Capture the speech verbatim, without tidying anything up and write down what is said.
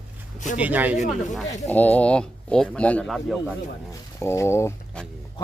กุฏิใหญ่อยู่นี่นะ อ๋อโอ้มอง มันรับเดียวกันนะ โอ้ สาเหตุ